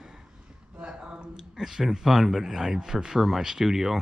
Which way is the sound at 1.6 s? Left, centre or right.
Centre.